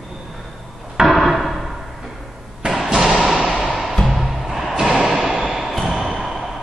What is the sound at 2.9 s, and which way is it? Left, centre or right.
Thump, centre.